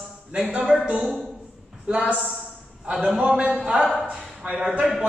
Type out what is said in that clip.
length number 2 plus the moment at our third point.